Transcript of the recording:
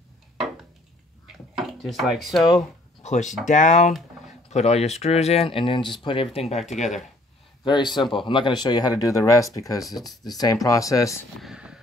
Just like so. Push down, put all your screws in, and then just put everything back together. Very simple. I'm not going to show you how to do the rest because it's the same process.